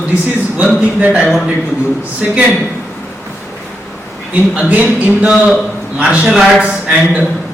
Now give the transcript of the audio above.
This is one thing that I wanted to give. Second, in the martial arts and